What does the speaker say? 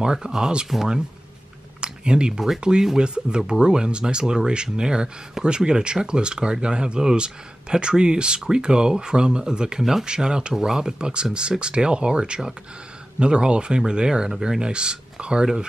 Mark Osborne. Andy Brickley with the Bruins. Nice alliteration there. Of course, we got a checklist card. Got to have those. Petri Skriko from the Canucks. Shout out to Rob at Bucks and Six. Dale Horachuk. Another Hall of Famer there, and a very nice card of